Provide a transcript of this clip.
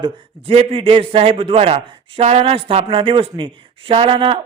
JP ડેર સાહેબ દ્વારા શાળાના સ્થાપના દિવસની શાળાના.